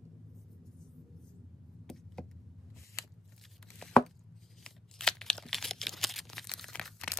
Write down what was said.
(no speech)